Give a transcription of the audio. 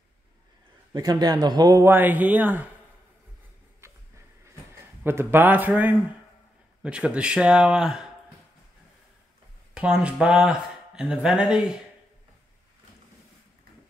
We come down the hallway here with the bathroom, which got the shower, plunge bath and the vanity.